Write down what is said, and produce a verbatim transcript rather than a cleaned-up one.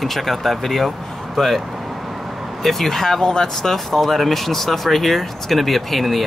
Can check out that video. But if you have all that stuff, all that emission stuff right here, it's gonna be a pain in the